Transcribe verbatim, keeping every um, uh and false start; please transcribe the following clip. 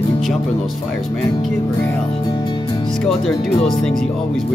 You jump in those fires, man. Give her hell. Just go out there and do those things you always wish.